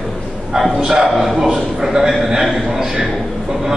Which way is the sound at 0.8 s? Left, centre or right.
Centre.